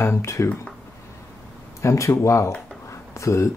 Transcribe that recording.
M2. M2, wow. The